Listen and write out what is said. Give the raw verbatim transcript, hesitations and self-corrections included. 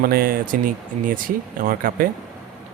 মানে চিনি নিয়েছি আমার কাপে।